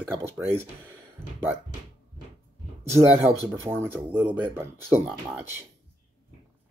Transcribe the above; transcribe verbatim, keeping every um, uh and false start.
A couple sprays, but so that helps the performance a little bit, but still not much.